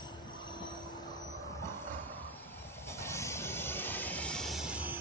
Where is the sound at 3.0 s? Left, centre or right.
Centre.